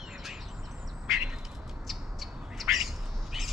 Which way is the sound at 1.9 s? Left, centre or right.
Centre.